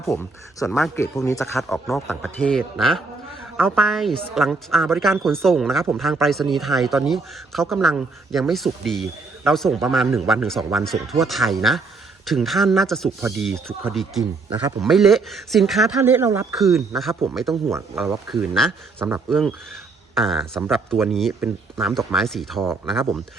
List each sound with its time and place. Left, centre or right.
0.0 s speech: centre
1.4 s a man's voice: centre
17.7 s a man's voice: centre